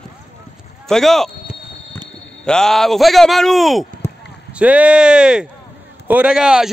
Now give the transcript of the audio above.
Fai go! Bravo, fai go Manu! Sì! Oh ragazzi!